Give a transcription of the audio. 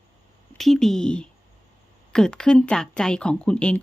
ที่ดี เกิดขึ้นจากใจของคุณเอง